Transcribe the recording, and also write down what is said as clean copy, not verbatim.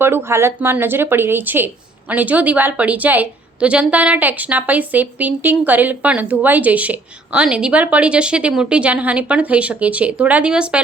પડું હાલતમાં નજરે પડી રહી છે અને જો દિવાલ પડી જાય તો જનતાના ટેક્સના પૈસે પેઇન્ટિંગ કરેલ પણ ધોવાઈ જશે અને દિવાલ પડી જશે તે મોટી જાનહાનિ પણ થઈ શકે છે. થોડા દિવસ પહેલા.